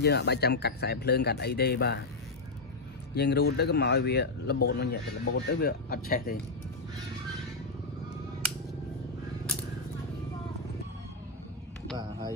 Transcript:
យើងអត់បាច់ចាំកាត់ខ្សែភ្លើងកាត់អីទេបាទយើងរូតទៅក៏មកឲ្យវារបូតមកញ៉របូតទៅវាអត់ឆេះទេបាទហើយ។